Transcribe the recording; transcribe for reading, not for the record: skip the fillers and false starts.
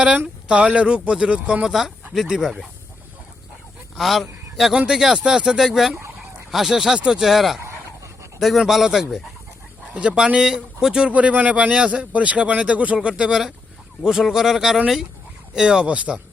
পারেন তাহলে রোগ প্রতিরোধ ক্ষমতা বৃদ্ধি পাবে। আর এখন থেকে আস্তে আস্তে দেখবেন হাঁসের স্বাস্থ্য চেহারা দেখবেন ভালো থাকবে। এই যে পানি, প্রচুর পরিমাণে পানি আছে, পরিষ্কার পানিতে গোসল করতে পারে। গোসল করার কারণেই এই অবস্থা।